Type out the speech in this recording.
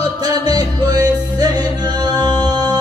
Όταν έχω εσένα.